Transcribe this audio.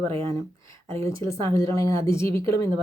പറയാനും അല്ലെങ്കിൽ ചില സാഹചര്യങ്ങളെ എങ്ങനെ അതിജീവിക്കണമെന്ന്.